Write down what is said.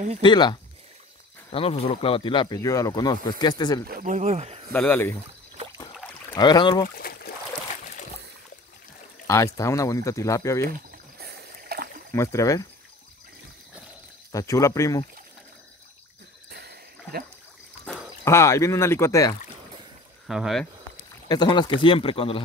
Tila. Ranulfo solo clava tilapia, yo ya lo conozco. Es que este es el... Voy, voy. Dale, dale, viejo. A ver, Ranulfo. Ahí está una bonita tilapia, viejo. Muestre a ver. Está chula, primo. ¿Ya? Ah, ahí viene una licotea. Vamos a ver. Estas son las que siempre cuando las